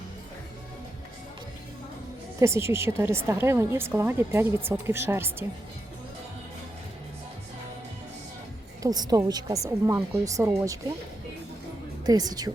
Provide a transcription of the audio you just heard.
1400 гривень і в складі 5% шерсті. Толстовочка з обманкою сорочки. 1000.